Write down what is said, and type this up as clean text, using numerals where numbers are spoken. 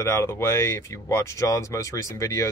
Out of the way. If you watch John's most recent video,